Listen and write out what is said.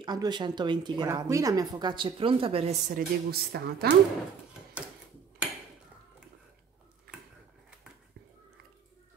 A 220 gradi. Qui la mia focaccia è pronta per essere degustata.